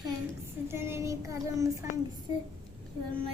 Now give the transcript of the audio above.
Sizin en iyi kahramanınız hangisi? Yorumlara.